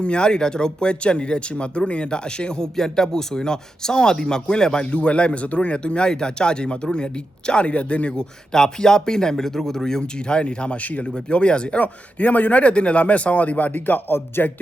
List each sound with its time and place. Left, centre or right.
0.0 s speech: centre
8.1 s speech: centre; by 14.5 s left